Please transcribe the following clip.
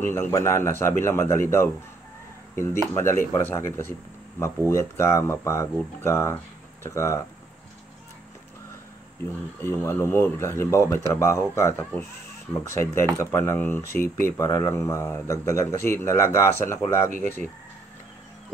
Ang banana, sabi nila madali daw. Hindi madali para sa akin kasi mapuyat ka, mapagod ka, tsaka yung ano mo, halimbawa may trabaho ka tapos mag-sideline ka pa ng CP para lang madagdagan kasi nalagasan ako lagi kasi.